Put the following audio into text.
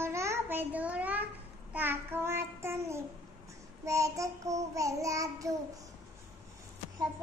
పెదోరా తాకవద్దని, వేటకు వెళ్ళద్దు.